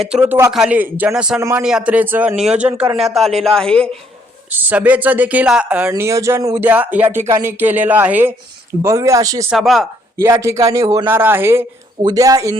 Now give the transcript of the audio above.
नेतृत्वाखाली जनसन्मान यात्रेचं नियोजन करण्यात आलेलं आहे. सभेचं देखील नियोजन उद्या या ठिकाणी केलेलं आहे. भव्य अशी सभा या ठिकाणी होणार आहे उद्या.